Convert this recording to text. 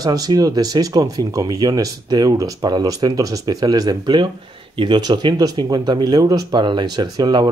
Han sido de 6,5 millones de euros para los centros especiales de empleo y de 850.000 euros para la inserción laboral.